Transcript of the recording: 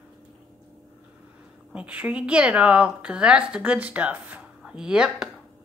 Make sure you get it all, because that's the good stuff. Yep.